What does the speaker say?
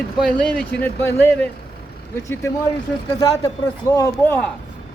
Дбайливі чи не дбайливі, ну чи ти можеш щось сказати про свого Бога?